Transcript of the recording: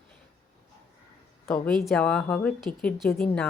তবেই যাওয়া হবে। টিকিট যদি না।